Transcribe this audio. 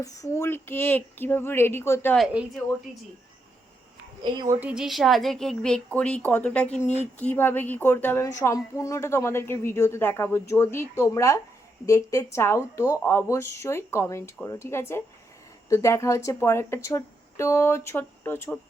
ফুল cake কীভাবে ready করতে হয়, এই যে ওটিজি, এই ওটিজির সাহায্যে কেক বেক করি, কতটা কি নিই, কীভাবে কী করতে হবে, আমি সম্পূর্ণটা তোমাদেরকে ভিডিওতে দেখাবো। যদি তোমরা দেখতে চাও তো অবশ্যই কমেন্ট করো, ঠিক আছে? তো দেখা হচ্ছে পরে একটা ছোট্ট ছোট্ট ছোট্ট।